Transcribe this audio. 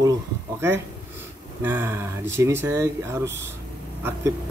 Oke. Nah, di sini saya harus aktif.